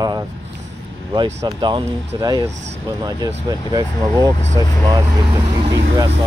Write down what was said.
Roast I've done today is when I just went to go for my walk and socialised with a few people outside.